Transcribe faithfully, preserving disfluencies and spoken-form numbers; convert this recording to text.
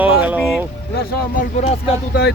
Hello. Nasza Malboraska tutaj.